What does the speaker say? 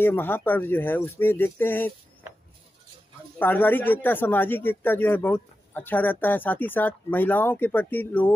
ये महापर्व जो है उसमें देखते हैं पारिवारिक एकता, सामाजिक एकता जो है बहुत अच्छा रहता है। साथ ही साथ महिलाओं के प्रति लोगों।